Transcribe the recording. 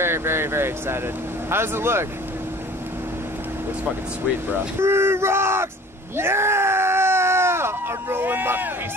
Very, very, very excited. How does it look? Looks fucking sweet, bro. Rocks! Yeah! I'm rolling my.